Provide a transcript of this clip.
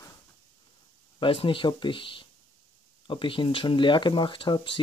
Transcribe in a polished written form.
Weiß nicht, ob ich ihn schon leer gemacht habe.